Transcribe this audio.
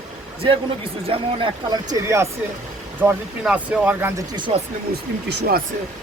যে কোনো কিছু, যেমন এক কালার চেরি আছে, জর্জি পিন আছে, অর্গানজা টিস্যু আছে, মুসলিম টিস্যু আছে।